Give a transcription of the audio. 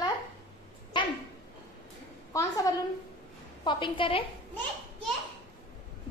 कौन सा balloon popping करे?